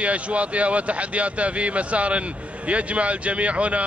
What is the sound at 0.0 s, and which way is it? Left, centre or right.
Speech, right.